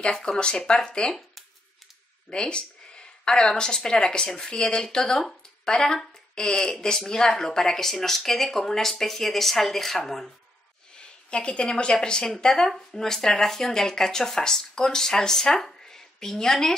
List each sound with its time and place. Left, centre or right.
0.0 s speech: centre
2.3 s speech: left; by 10.3 s centre
11.0 s a sound: left
11.7 s speech: centre